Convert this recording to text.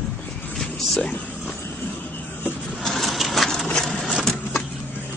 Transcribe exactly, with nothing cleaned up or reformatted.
Let's see.